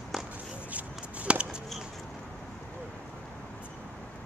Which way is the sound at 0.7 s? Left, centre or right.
Right.